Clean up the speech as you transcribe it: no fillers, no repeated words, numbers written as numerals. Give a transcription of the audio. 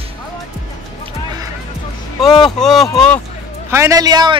او ہو ہو، فاینلی آو۔